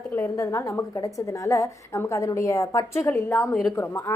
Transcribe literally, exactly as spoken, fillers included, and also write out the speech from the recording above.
இருந்ததுனால நமக்கு கிடைச்சதுனால நமக்கு அதனுடைய பற்றுகள் இல்லாமல் இருக்கிறோம்.